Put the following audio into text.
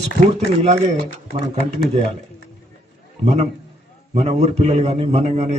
స్ఫూర్తిని ఇలాగే మనం కంటిన్యూ చేయాలి. మనం మన ఊరి పిల్లలు కానీ మనం కానీ.